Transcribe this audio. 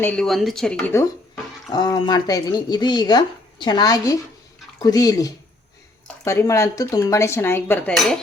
ಇಲ್ಲಿ ಒಂದು ಚರಿಗಿದು ಮಾಡ್ತಾಯಿದ್ದೀನಿ. ಇದು ಈಗ ಚೆನ್ನಾಗಿ ಕುದೀಲಿ. ಪರಿಮಳ ಅಂತೂ ತುಂಬಾ ಚೆನ್ನಾಗಿ ಬರ್ತಾಯಿದೆ.